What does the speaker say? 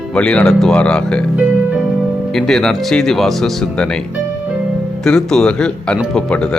வழிநடத்துவாராக. இன்றைய நற்செய்தி வாச சிந்தனை: திருத்தூதர்கள் அனுப்பப்படுதல்.